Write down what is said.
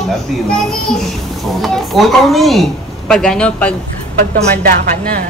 Love you. Sorry. Oh, ikaw ni. Pag ano, pag tumanda ka na.